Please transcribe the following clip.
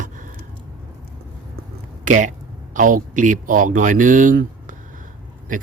แกะเอากลีบออกหน่อยนึง